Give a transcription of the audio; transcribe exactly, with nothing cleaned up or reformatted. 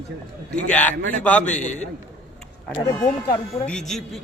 ঠিক একইভাবে ডিজিপি।